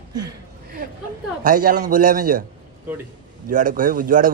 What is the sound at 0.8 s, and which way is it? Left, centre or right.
A man's voice, right.